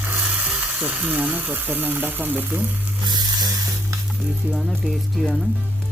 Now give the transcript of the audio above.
ചട്നിയാണ്. പെട്ടെന്ന് ഉണ്ടാക്കാൻ പറ്റും, ഈസിയാണ്, ടേസ്റ്റിയാണ്.